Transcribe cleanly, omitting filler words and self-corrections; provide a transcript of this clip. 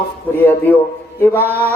করিয়া দিও। এবার।